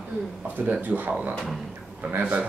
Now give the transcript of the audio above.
After that 就好了。本来带。